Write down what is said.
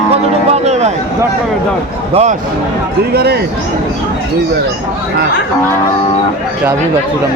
কতটুকু পাওয়া যাবে ভাই? 10 পাবে, 10। 10 দুইবারে? দুইবারে। হ্যাঁ। গাভী বাছুর।